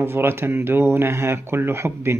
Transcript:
نظرة دونها كل حب.